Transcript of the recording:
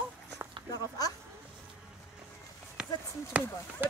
Darauf achten. Setzen drüber.